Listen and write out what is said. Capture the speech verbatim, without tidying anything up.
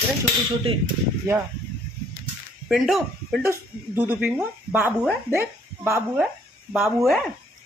छोटे छोटे या पिंटू पिंटू दूध पीऊंगा। बाबू है, देख बाबू है, बाबू है।